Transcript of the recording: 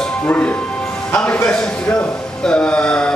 Brilliant. How many questions to go?